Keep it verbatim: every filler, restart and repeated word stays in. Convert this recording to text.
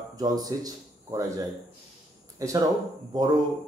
জলসেচ করা যায়। এছাড়াও বড়।